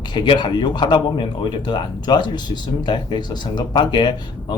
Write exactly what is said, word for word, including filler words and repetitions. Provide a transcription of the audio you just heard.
해결하려고 하다 보면 오히려 더 안 좋아질 수 있습니다. 그래서 성급하게.